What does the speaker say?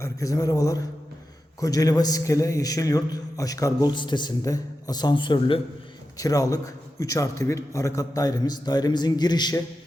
Herkese merhabalar. Kocaeli Başiskele Yeşilyurt Aşkar Gold sitesinde asansörlü kiralık 3+1 ara kat dairemiz. Dairemizin girişi.